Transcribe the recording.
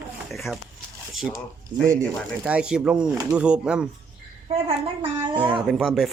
นะครับคลิปมือนี่ถ่ายคลิปลง YouTube นำ เคยผ่านตั้งนานแล้ว เป็นความไป